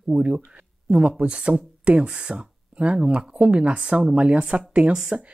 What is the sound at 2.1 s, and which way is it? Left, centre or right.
Speech, centre.